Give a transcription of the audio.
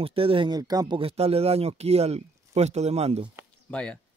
Ustedes en el campo que está aledaño aquí al puesto de mando. Vaya.